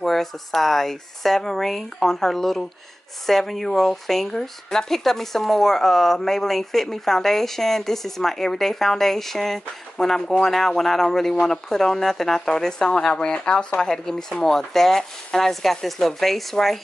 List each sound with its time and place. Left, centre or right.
0.0 s speech: centre